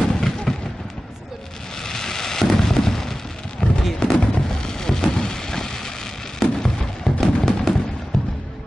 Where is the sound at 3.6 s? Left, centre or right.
Left.